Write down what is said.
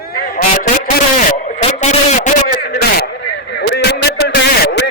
전차를 허용했습니다. 우리 영매들도 우리.